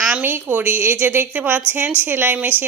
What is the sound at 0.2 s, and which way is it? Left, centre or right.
Speech, right.